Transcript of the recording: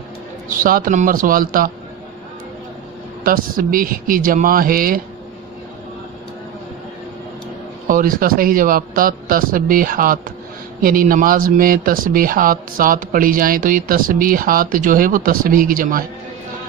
7 number सवाल था, तस्बीह की जमा है, और इसका सही जवाब था तस्बीहात, यानी नमाज में तस्बीहात 7 पढ़ी जाएँ तो ये तस्बीहात जो है वो तस्बीह की जमा है।